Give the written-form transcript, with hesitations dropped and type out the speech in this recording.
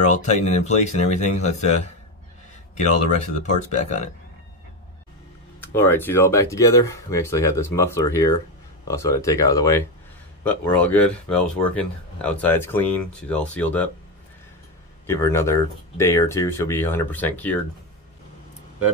They're all tightened in place and everything. Let's get all the rest of the parts back on it. All right, she's all back together. We actually have this muffler here, also had to take out of the way. But we're all good, valve's working, outside's clean, she's all sealed up. Give her another day or two, she'll be 100% cured. That